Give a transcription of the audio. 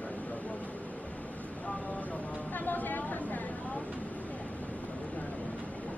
大猫现在看起来。